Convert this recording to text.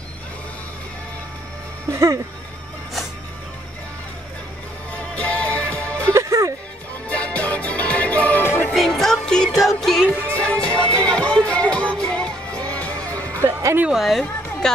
Everything's okie dokie. But anyway,